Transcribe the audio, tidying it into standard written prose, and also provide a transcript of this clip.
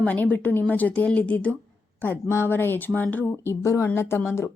ಮನೆ ಬಿಟ್ಟು ನಿಮ್ಮ ಜೊತೆಯಲ್ಲಿದ್ದಿದ್ದು? ಪದ್ಮಾ ಅವರ ಯಜಮಾನರು ಇಬ್ಬರು ಅಣ್ಣ ತಮ್ಮಂದರು.